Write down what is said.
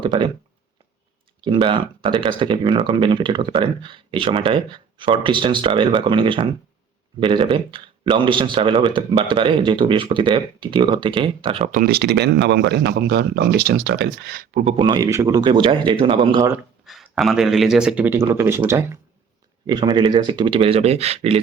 পারে কিংবা তাদের কাছ থেকে বিভিন্ন রকম বেনিফিটেড হতে পারেন। এই সময়টায় short distance travel বা কমিউনিকেশন বেড়ে যাবে। লং ডিস্টেন্স ট্রাভেলও বাড়তে পারে, যেহেতু বৃহস্পতিদেব তৃতীয় ঘর থেকে তার সপ্তম দৃষ্টি দিবেন নবম ঘরে। নবম ঘর long distance travel, পূর্বপূর্ণ এই বিষয়গুলোকে বোঝায়। যেহেতু নবম ঘর আমাদের রিলিজিয়াস অ্যাক্টিভিটিগুলোকে বেশি বোঝায়, এই সময় রিলিজিয়াস অ্যাক্টিভিটি বেড়ে যাবে।